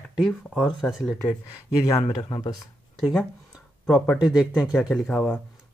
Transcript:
Active और facilitated, ये ध्यान में रखना बस, ठीक है। प्रॉपर्टी देखते हैं क्या क्या लिखा हुआ।